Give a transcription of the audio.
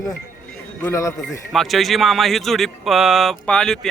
गुलालातच आहे. मागच्या वर्षी मामा ही जोडी पाहिली होती.